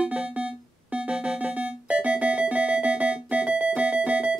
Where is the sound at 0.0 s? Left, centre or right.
Right.